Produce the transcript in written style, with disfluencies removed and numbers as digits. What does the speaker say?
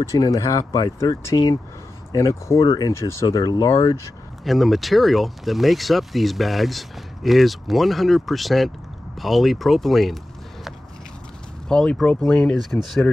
14.5 by 13 1/4 inches. So they're large. And the material that makes up these bags is 100% polypropylene. Polypropylene is considered